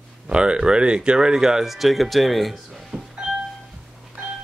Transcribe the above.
All right, ready? Get ready, guys. Jacob, Jamie.